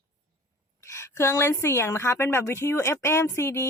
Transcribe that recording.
เครื่องเล่นเสียงนะคะ เป็นแบบวิทยุ FM CD.